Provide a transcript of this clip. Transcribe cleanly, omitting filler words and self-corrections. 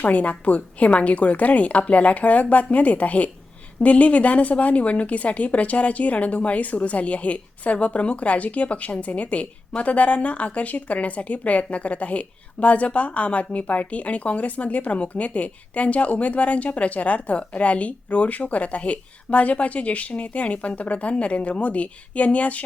आकाशवाणी नागपूर, हेमांगी कुलकर्णी आपल्याला ठळक बातम्या देत आहे. दिल्ली विधानसभा निवडणुकीसाठी प्रचाराची रणधुमाळी सुरू झाली आहे. सर्व प्रमुख राजकीय पक्षांचे नेते मतदारांना आकर्षित करण्यासाठी प्रयत्न करत आहे. भाजपा, आम आदमी पार्टी आणि काँग्रेसमधले प्रमुख नेते त्यांच्या उमेदवारांच्या प्रचारार्थ rally, road show करत आहे. भाजपाचे ज्येष्ठ नेते आणि पंतप्रधान नरेंद्र मोदी यांनी आज.